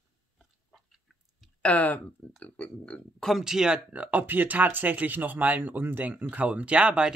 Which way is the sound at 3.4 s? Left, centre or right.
Centre.